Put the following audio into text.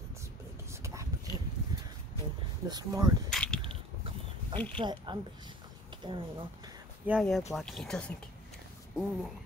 Its biggest captain and the smartest. Come on, I'm basically carrying on. Yeah, Blackie doesn't. Ooh.